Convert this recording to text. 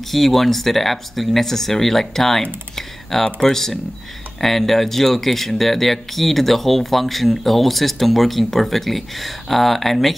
Key ones that are absolutely necessary, like time, person, and geolocation. They are key to the whole function, the whole system working perfectly. And making